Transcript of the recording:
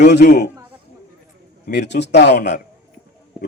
ఈరోజు మీరు చూస్తా ఉన్నారు.